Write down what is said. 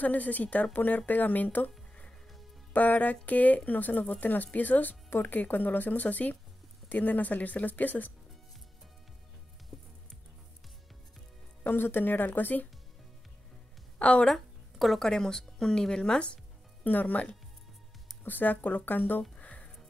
A necesitar poner pegamento para que no se nos boten las piezas, porque cuando lo hacemos así tienden a salirse las piezas. Vamos a tener algo así. Ahora colocaremos un nivel más normal, o sea, colocando